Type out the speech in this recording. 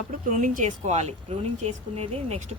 అప్పుడు ప్రూనింగ్ చేసుకోవాలి. ప్రూనింగ్ చేసుకునేది నెక్స్ట్.